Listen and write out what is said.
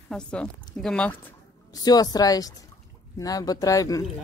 Hast du gemacht. Всё, es reicht. Na, übertreiben.